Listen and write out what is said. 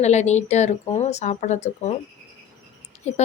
நல்லா நீட்டாக இருக்கும் சாப்பிட்றதுக்கும். இப்போ.